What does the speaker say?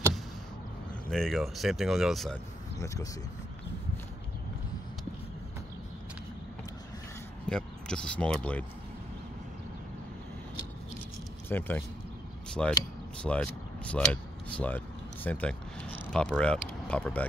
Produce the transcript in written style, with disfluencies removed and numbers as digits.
There you go. Same thing on the other side. Let's go see. Yep, just a smaller blade. Same thing. Slide, slide, slide, slide. Same thing. Pop her out, pop her back.